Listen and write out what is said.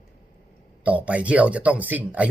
ต่อไปที่เราจะต้องสิ้นอายุ